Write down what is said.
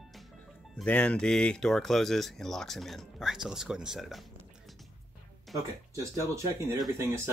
Then the door closes and locks him in. All right, so let's go ahead and set it up. Okay, just double checking that everything is set.